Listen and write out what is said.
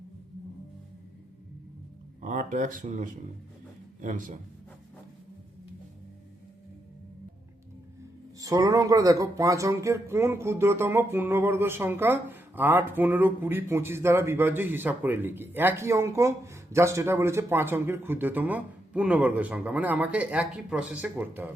8100 answer. 16 নম্বরে দেখো, 5 অঙ্কের কোন ক্ষুদ্রতম পূর্ণবর্গ সংখ্যা 8, 15, 20, 25 দ্বারা বিভাজ্য হিসাব করে লিখি। একই অঙ্ক, জাস্ট এটা বলেছে 5 অঙ্কের ক্ষুদ্রতম পূর্ণবর্গ সংখ্যা, মানে আমাকে একই প্রসেসে করতে হবে।